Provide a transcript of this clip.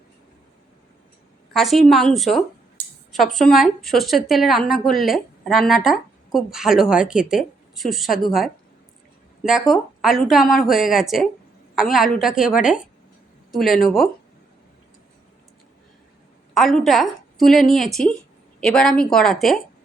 খাসির মাংস সবসময় সর্ষের তেলে রান্না করলে রান্নাটা খুব ভালো হয়, খেতে সুস্বাদু হয়। দেখো আলুটা আমার হয়ে গেছে, আমি আলুটাকে এবারে তুলে নেব। আলুটা তুলে নিয়েছি। এবার আমি কড়াতে